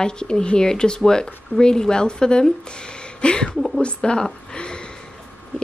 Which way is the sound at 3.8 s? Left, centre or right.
Centre.